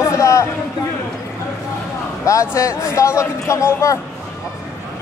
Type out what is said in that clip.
For that. That's it. Start looking to come over.